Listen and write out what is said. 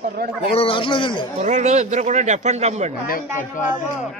ఒకడు రావట్లేదండి. కుర్రోళ్ళు ఇద్దరు కూడా డెఫ్ అండ్ డమ్ అండి.